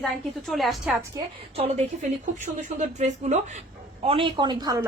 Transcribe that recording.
Design কিন্তু চলে আসছে আজকে। চলো দেখে ফেলি খুব সুন্দর সুন্দর ড্রেসগুলো, অনেক অনেক ভালো।